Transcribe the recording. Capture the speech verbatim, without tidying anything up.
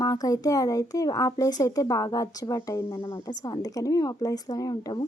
మాకైతే అదైతే ఆ ప్లేస్ అయితే బాగా అచ్చుబాటు అయిందన్నమాట. సో అందుకని మేము ఆ ప్లేస్లోనే ఉంటాము.